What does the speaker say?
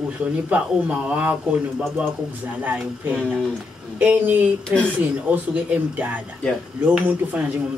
Uhlonipha uma wakho nobaba wakho okuzalayo kuphela. Any person osuke emdala, lo muntu ufana.